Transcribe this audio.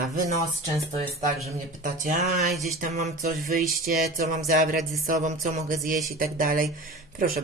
Na wynos. Często jest tak, że mnie pytacie, a gdzieś tam mam coś wyjście, co mam zabrać ze sobą, co mogę zjeść i tak dalej. Proszę.